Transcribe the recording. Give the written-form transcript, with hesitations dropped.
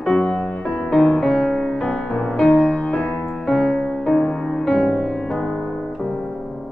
(no speech)